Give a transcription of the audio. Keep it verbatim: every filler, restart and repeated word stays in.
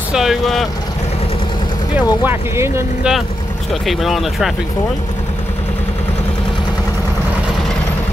So, uh, yeah, we'll whack it in and uh, just got to keep an eye on the traffic for him.